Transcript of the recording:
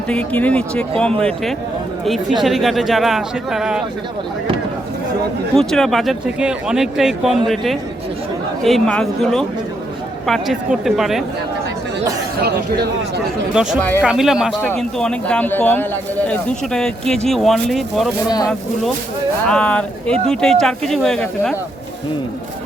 থেকে কিনে নিচ্ছে কম রেটে। এই ফিশারি ঘাটে যারা আসে তারা খুচরা বাজার থেকে অনেকটাই কম রেটে এই মাছগুলো পারচেজ করতে পারে। দর্শক, কামিলা মাছটা কিন্তু অনেক দাম কম, 200 টাকা কেজি অনলি, বড় বড় মাছগুলো। আর এই দুইটাই 4 কেজি হয়ে গেছে না?